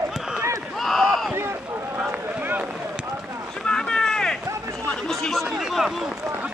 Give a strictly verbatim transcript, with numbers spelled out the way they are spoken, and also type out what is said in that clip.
Musisz!